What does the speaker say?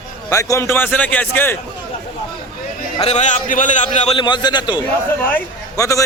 ভাই কম টম আছে নাকি আজকে? আরে ভাই আপনি বলেন, আপনি না বললে মজা না তো। ভাই। কত করে?